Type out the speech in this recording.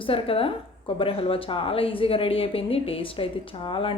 చూసారు కదా, కొబ్బరి హల్వా చాలా ఈజీగా రెడీ అయిపోయింది. టేస్ట్ అయితే చాలా.